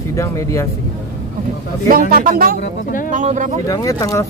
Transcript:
Sidang mediasi. Bang, kapan Bang? Tanggal berapa? Sidangnya tanggal